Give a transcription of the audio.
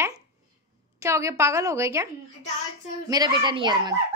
क्या हो गया, पागल हो गए क्या? मेरा बेटा नहीं है अरमान।